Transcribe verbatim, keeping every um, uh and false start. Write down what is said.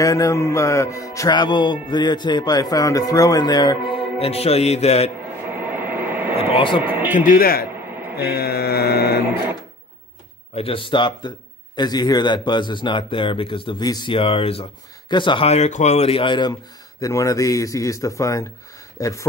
Random uh, travel videotape I found to throw in there and show you that I also can do that. And I just stopped it. As you hear, that buzz is not there because the V C R is, I guess, a higher quality item than one of these you used to find at